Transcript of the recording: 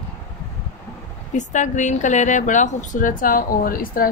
पिस्ता green colour है, बड़ा खूबसूरत सा, और इस तरह।